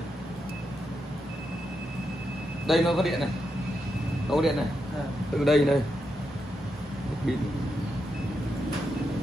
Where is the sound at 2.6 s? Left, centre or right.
Centre.